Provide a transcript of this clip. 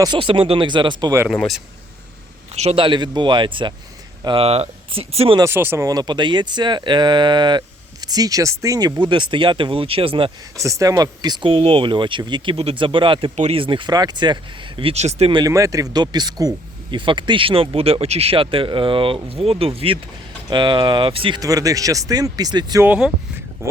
Насоси, ми до них зараз повернемось. Що далі відбувається? Цими насосами воно подається. В цій частині буде стояти величезна система піскоуловлювачів, які будуть забирати по різних фракціях від 6 мм до піску. І фактично буде очищати воду від всіх твердих частин. Після цього.